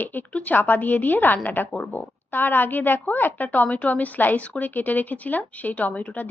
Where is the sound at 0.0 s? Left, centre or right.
Left.